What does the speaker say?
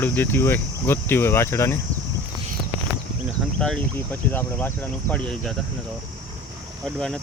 દેતી હોય, ગોતતી હોય વાછડાને. અને હંતાડી હતી. પછી તો આપણે વાછડાને ઉપાડી આવી ગયા હતા ને તો અડવા.